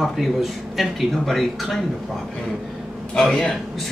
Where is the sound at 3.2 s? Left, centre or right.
Centre.